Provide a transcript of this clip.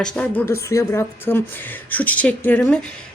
Burada suya bıraktığım şu çiçeklerimi.